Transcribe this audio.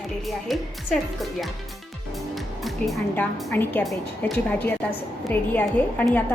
झालेली आहे. सर्व करूया. आपली अंडा आणि कॅबेज याची भाजी आता रेडी आहे आणि आता.